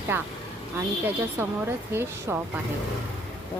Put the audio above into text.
आणि त्याच्यासमोरच हे शॉप आहे. तर.